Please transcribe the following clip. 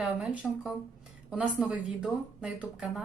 Омельченко. У нас нове відео на YouTube каналі.